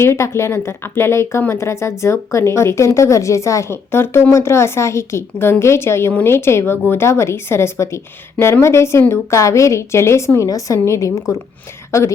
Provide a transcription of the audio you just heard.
तीळ टाकल्यानंतर आपल्याला एका मंत्राचा जप करणे अत्यंत गरजेचं आहे. तर तो मंत्र असा आहे की गंगेच यमुनेचैव गोदावरी सरस्वती नर्मदे सिंधू कावेरी जलेस्मिन सन्निधिम कुरु. अगदी.